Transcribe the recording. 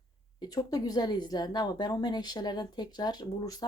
Çok da güzel izlendi ama ben o menekşelerden tekrar bulursam.